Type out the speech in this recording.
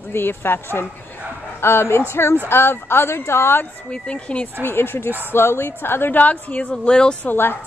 the affection. In terms of other dogs, we think he needs to be introduced slowly to other dogs. He is a little selective.